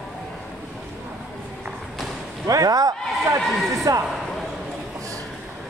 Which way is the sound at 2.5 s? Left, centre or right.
Right.